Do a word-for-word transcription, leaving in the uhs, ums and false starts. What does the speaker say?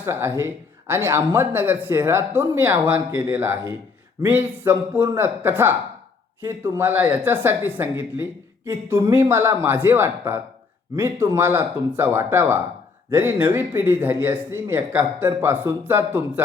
आहे आणि अहमदनगर शहरातून मी आव्हान केलेलं आहे. मी संपूर्ण कथा ही तुम्हाला याच्यासाठी सांगितली की तुम्ही मला माझे वाटतात, मी तुम्हाला तुमचा वाटावा. जरी नवी पिढी झाली असली, मी एकाहत्तरपासूनचा तुमचा.